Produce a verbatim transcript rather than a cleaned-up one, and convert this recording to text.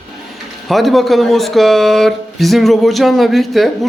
Hadi bakalım Oscar. Bizim Robocan'la birlikte bu